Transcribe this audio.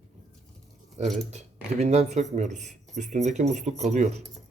Evet. Dibinden sökmüyoruz. Üstündeki musluk kalıyor.